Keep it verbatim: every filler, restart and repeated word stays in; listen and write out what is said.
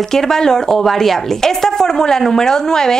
Cualquier valor o variable. Esta fórmula número nueve.